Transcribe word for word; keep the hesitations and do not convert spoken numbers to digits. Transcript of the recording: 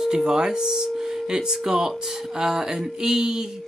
Device. It's got uh, an E.